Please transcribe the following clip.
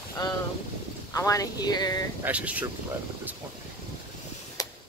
I want to hear. Actually, it's triple platinum at this point.